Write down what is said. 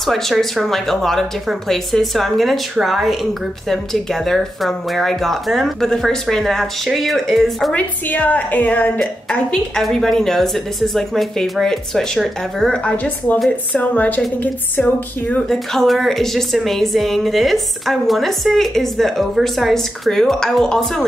Sweatshirts from like a lot of different places, so I'm gonna try and group them together from where I got them. But the first brand that I have to show you is Aritzia, and I think everybody knows that this is like my favorite sweatshirt ever. I just love it so much. I think it's so cute. The color is just amazing. This, I want to say, is the oversized crew. I will also